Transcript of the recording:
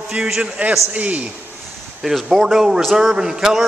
Fusion SE. It is Bordeaux Reserve in color.